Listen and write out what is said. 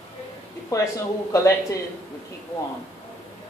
The person who collected would keep one.